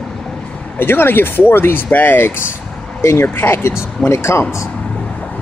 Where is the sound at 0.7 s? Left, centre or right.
Left.